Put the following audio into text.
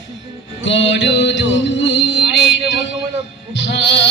করো দূরিত।